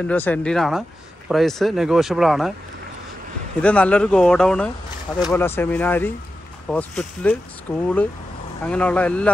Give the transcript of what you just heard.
രൂപ സെൻറ്റിനാണ്. പ്രൈസ് നെഗോഷ്യബിളാണ്. ഇത് നല്ലൊരു ഗോഡൗണ്, അതേപോലെ സെമിനാരി, ഹോസ്പിറ്റല്, സ്കൂള്, അങ്ങനെയുള്ള എല്ലാ.